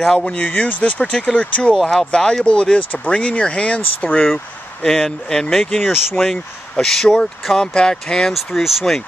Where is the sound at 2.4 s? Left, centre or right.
Centre.